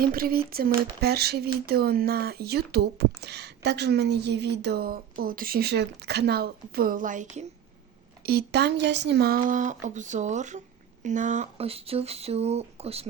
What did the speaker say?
Всім привіт! Це моє перше відео на YouTube. Також в мене є відео, о, точніше, канал в Лайкі. І там я знімала обзор на ось цю всю косметику.